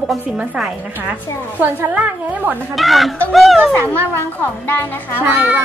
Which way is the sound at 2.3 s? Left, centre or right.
Right.